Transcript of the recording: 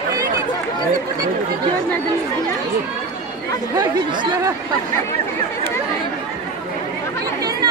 Görmediniz diye. Gülüşlere.